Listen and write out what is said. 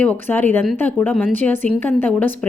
ఒకసారి ఇదంతా కూడా మంచిగా సింక్ అంతా కూడా స్ప్రే.